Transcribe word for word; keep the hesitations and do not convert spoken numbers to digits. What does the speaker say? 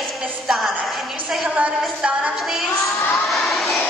Miss Donna. Can you say hello to Miss Donna, please?